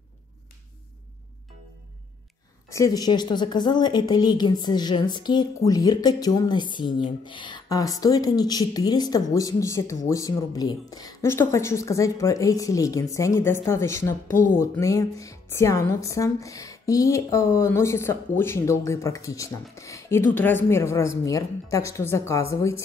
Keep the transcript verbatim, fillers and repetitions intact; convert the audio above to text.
Следующее, что заказала, это леггинсы женские, кулирка темно-синие. А стоят они четыреста восемьдесят восемь рублей. Ну, что хочу сказать про эти леггинсы. Они достаточно плотные, тянутся и э, носятся очень долго и практично. Идут размер в размер, так что заказывайте.